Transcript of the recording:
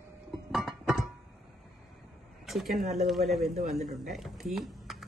Chicken നല്ലതുപോലെ വെന്ത് വന്നിട്ടുണ്ട്. തീ